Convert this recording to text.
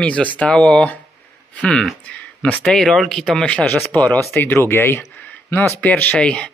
Mi zostało, no z tej rolki to myślę, że sporo, z tej drugiej. No z pierwszej.